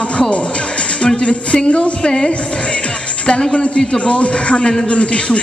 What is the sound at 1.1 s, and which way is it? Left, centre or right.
Speech, left.